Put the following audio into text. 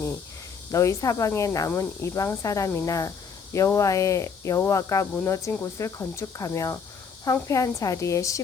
너희 사방에 남은 이방 사람이나 여호와가 무너진 곳을 건축하며 황폐한 자리에.